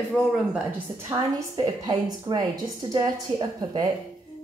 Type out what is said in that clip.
Raw umber and just the tiniest bit of Payne's Grey, just to dirty it up a bit.